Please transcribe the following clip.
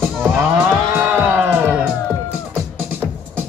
Wow!